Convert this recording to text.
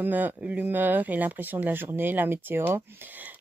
L'humeur et l'impression de la journée, la météo.